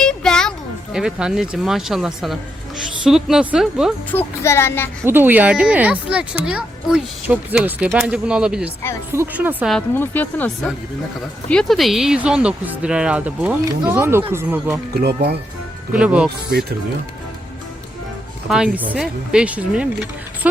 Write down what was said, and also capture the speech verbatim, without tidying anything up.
Ben buldum. Evet anneciğim, maşallah sana. Şu suluk nasıl bu? Çok güzel anne. Bu da uyar değil mi? Ee, Nasıl açılıyor? Uy. Çok güzel açılıyor. Bence bunu alabiliriz. Evet. Suluk şu nasıl hayatım? Bunun fiyatı nasıl? Güzel gibi, ne kadar? Fiyatı da iyi. yüz on dokuz lira herhalde bu. yüz on dokuz mu bu? Global Globox. Waiter diyor. Hangisi? beş yüz milim.